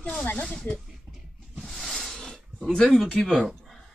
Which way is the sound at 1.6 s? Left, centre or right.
Centre.